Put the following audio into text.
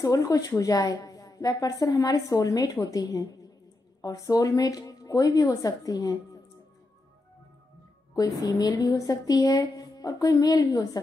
Soul को छू जाए वह पर्सन हमारे सोलमेट होते हैं। और सोलमेट कोई भी हो सकती हैं, कोई फीमेल भी हो सकती है और कोई मेल भी हो सकता।